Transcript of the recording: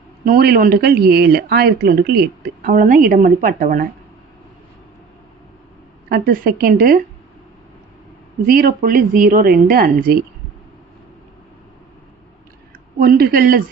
நூறில் ஒன்றுகள் 7, ஆயிரத்தில் ஒன்றுகள் 8. அவ்வளோதான் இடமதிப்பு அட்டவணை. அடுத்து செகண்டு 0.025. ஒன்றுகளில்.